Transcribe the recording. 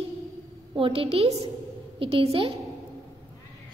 What it is? It is a